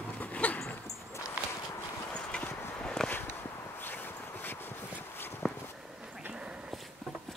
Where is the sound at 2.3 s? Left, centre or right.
Left.